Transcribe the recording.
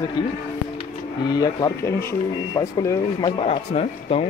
Aqui. E é claro que a gente vai escolher os mais baratos, né? Então.